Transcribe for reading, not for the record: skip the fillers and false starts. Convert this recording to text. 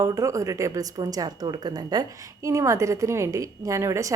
Powder 1 table spoon ചേർത്ത് കൊടുക്കുന്നുണ്ട്. ഇനി മധുരത്തിന് വേണ്ടി ഞാനിവിടെ